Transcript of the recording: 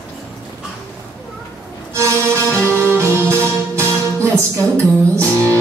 Let's go, girls.